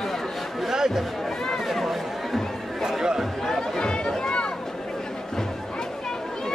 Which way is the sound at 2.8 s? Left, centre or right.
Centre.